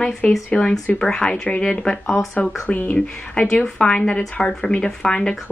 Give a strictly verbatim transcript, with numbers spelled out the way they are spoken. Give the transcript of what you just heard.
My face feeling super hydrated but also clean. I do find that it's hard for me to find a